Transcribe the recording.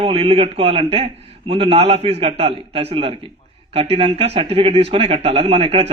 ఇల్లు కట్టుకోవాలంటే ముందు నాలా ఫీజు కట్టాలి తహసీల్దార్కి. కట్టినాక సర్టిఫికేట్ తీసుకునే కట్టాలి. అది మనం ఎక్కడ.